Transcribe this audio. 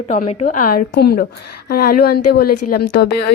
Tomato আর কুমড়ো আর আলু আনতে বলেছিলাম, তবে ওই।